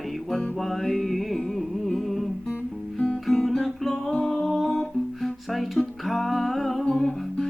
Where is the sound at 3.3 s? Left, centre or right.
Centre.